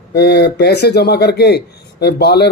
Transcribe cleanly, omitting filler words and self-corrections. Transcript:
पैसे जमा करके बाले।